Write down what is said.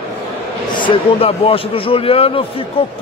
Segunda bocha do Juliano, ficou.